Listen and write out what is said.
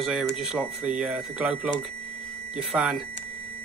Here are just like for the glow plug, your fan.